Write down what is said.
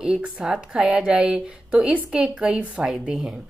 एक साथ खाया जाए तो इसके कई फायदे हैं।